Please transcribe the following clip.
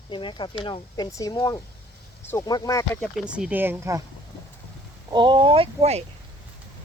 นี่ไหมคะพี่น้องเป็นสีม่วง สุกมากๆก็จะเป็นสีแดงค่ะ โอ้ยกล้วย